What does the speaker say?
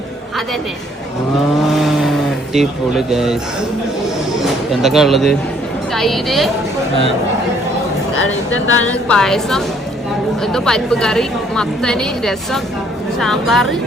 അതന്നെ. അടിപൊളി ഗൈസ്. എന്തൊക്കെയാ ഉള്ളത്? തൈര്, ഇതെന്താണ്, പായസം, എന്തോ പരിപ്പ് കറി, മത്തന്, രസം, സാമ്പാർ.